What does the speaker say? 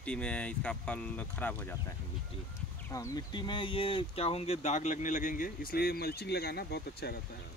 मिट्टी में इसका फल खराब हो जाता है मिट्टी। हाँ, मिट्टी में ये क्या होंगे, दाग लगने लगेंगे, इसलिए मल्चिंग लगाना बहुत अच्छा रहता है।